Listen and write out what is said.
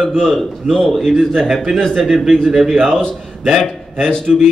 Girl. No, it is the happiness that it brings in every house that has to be.